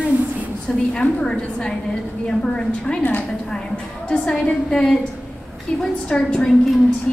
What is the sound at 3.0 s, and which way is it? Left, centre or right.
Speech, left.